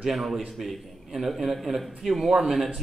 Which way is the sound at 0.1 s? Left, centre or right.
Centre.